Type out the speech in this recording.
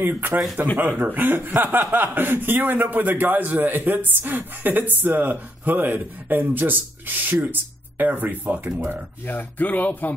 You crank the motor. You end up with a geyser that hits the hood and just shoots every fucking where. Yeah, good oil pump.